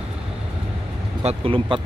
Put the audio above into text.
44.